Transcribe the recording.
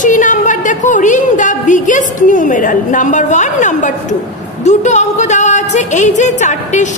3 number দেখো, ring the biggest numeral, number 1, number 2, দুটো অঙ্ক দেওয়া আছে। এই যে চারটে।